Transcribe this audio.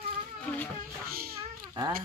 Ah.